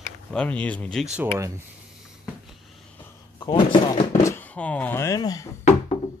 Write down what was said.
I haven't used my jigsaw in quite some time.